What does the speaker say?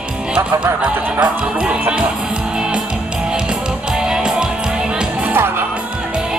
ถ้าทำได้เราจะชนะเธอรู้หรือทำได้ ตายแล้ว